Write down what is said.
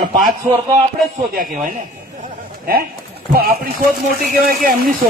પાંચ સ્વર તો આપણે જ શોધ્યા કહેવાય ને, હે? તો આપણી શોધ મોટી કહેવાય કે એમની શોધ?